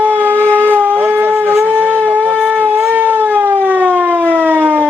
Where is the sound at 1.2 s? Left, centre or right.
Right.